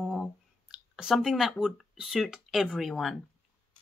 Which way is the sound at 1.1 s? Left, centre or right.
Centre.